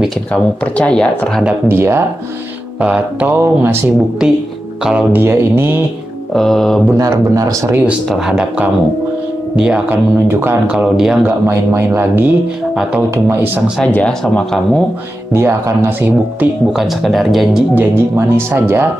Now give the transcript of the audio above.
Bikin kamu percaya terhadap dia atau ngasih bukti kalau dia ini benar-benar serius terhadap kamu. Dia akan menunjukkan kalau dia nggak main-main lagi atau cuma iseng saja sama kamu. Dia akan ngasih bukti, bukan sekedar janji-janji manis saja.